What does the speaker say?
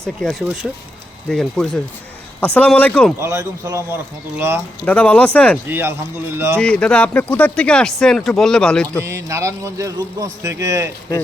কি আশেপাশে দেখেন পরিচয়। আসসালামু আলাইকুম। ওয়ালাইকুম সালাম ওয়া রাহমাতুল্লাহ। দাদা ভালো আছেন? জি আলহামদুলিল্লাহ। জি দাদা, আপনি কোথা থেকে আসছেন একটু বললে ভালো হতো। আমি নারায়ণগঞ্জের রূপগঞ্জ থেকে।